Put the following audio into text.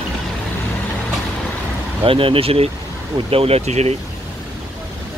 أنا نجري والدولة تجري.